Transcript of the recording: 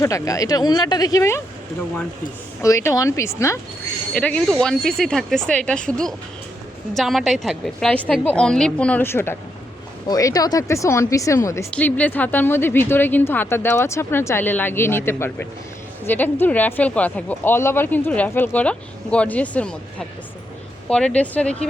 টাকা। এটা উন্নাটা দেখি ভাইয়া। এটা ওয়ান পিস। ও, এটা ওয়ান পিস না? এটা কিন্তু ওয়ান পিসই থাকতেছে, এটা শুধু জামাটাই থাকবে। প্রাইস থাকবে অনলি 1500 টাকা। ও, এটাও থাকতেছে ওয়ান পিসের মধ্যে, স্লিভলেস হাতার মধ্যে, ভিতরে কিন্তু হাতা দেওয়া আছে, আপনারা চাইলে লাগিয়ে নিতে পারবেন। যেটা কিন্তু র্যাফেল করা থাকবে, অল ওভার কিন্তু র্যাফেল করা, গর্জিয়াসের মধ্যে থাকতেছে। পরের ড্রেসটা দেখি।